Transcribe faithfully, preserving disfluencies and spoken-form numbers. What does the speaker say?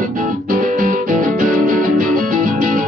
(no speech)